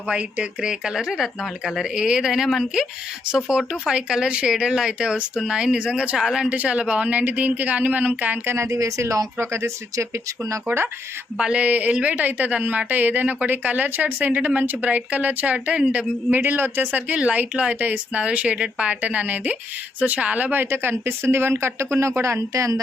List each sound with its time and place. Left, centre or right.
0.1 s speech: right
4.5 s speech: centre
6.5 s speech: right
8.4 s speech: right
11.3 s speech: right
16.3 s speech: right
17.5 s speech: right